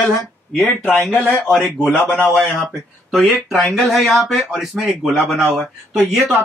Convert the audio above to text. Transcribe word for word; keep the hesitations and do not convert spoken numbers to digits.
है, ये ट्रायंगल है और एक गोला बना हुआ है यहाँ पे। तो ये एक ट्रायंगल है यहाँ पे और इसमें एक गोला बना हुआ है। तो ये तो।